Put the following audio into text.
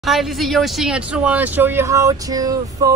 Hi, this is Youxin. I just want to show you how to fold